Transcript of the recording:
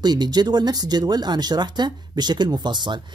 الجدول نفس الجدول أنا شرحته بشكل مفصل.